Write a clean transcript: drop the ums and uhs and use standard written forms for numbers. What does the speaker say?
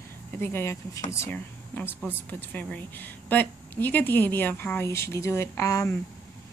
I think I got confused here. I was supposed to put February, but you get the idea of how I usually do it.